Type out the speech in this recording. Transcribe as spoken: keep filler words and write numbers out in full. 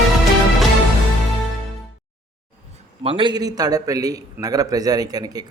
మంగళగిరి, తాడేపల్లి నగర ప్రజానీకానికి.